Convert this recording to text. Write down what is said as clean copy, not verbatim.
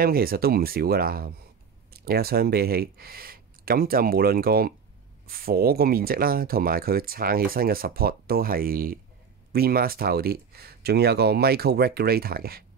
其實都唔少噶啦，而家相比起，咁就無論個火個面積啦，同埋佢撐起身嘅 support 都係 Windmaster 嗰啲，仲有個 micro regulator 嘅。